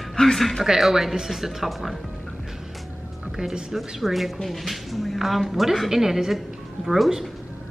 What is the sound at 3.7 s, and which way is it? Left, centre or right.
Speech, centre.